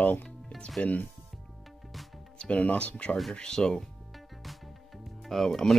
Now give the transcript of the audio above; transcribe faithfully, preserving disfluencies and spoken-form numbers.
It's been it's been an awesome charger. So uh, I'm gonna